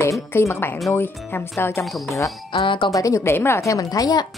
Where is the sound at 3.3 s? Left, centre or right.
Left.